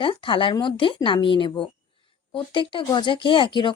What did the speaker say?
থালার মধ্যে নামিয়ে নেব। প্রত্যেকটা গজাকে একই রকম।